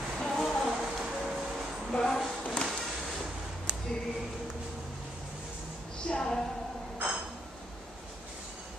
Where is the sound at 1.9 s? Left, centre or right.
Centre.